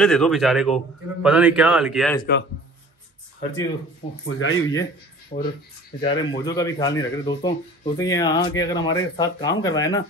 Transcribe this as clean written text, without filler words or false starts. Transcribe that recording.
दे दो बेचारे को, पता नहीं क्या हाल किया है इसका, हर चीज़ उलझाई हुई है और बेचारे मोजो का भी ख्याल नहीं रख रहे। दोस्तों ये यहाँ के अगर हमारे साथ काम करवाए ना।